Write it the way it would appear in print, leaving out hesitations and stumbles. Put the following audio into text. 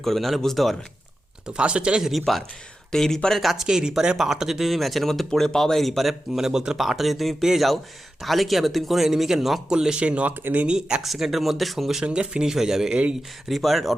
করবে, নাহলে বুঝতে পারবে। তো ফার্স্ট হচ্ছে গাইস রিপার। তো এই রিপারের কাজকে, এই রিপারের পাওয়ারটা যদি তুমি ম্যাচের মধ্যে পড়ে পাও বা এই রিপারের মানে বলতে পাওয়ারটা যদি তুমি পেয়ে যাও, তাহলে কী হবে, তুমি কোনো এনিমিকে নক করলে সেই নক এনিমি এক সেকেন্ডের মধ্যে সঙ্গে সঙ্গে ফিনিশ হয়ে যাবে। এই রিপার।